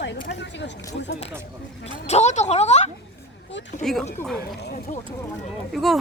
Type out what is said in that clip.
이거 사진 찍어줄게. 저것도 걸어가? 이거.